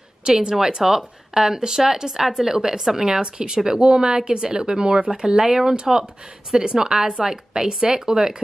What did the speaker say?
Jeans and a white top. The shirt just adds a little bit of something else, keeps you a bit warmer, gives it a little bit more of like a layer on top so that it's not as like basic, although it could